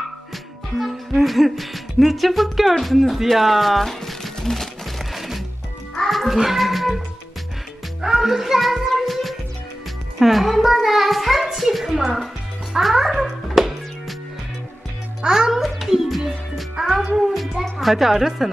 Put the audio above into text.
Ne çabuk gördünüz ya. Armut dersem çık. Elma dersem çıkma. Armut. Armut diyecektim. Armut. Hadi ara sen.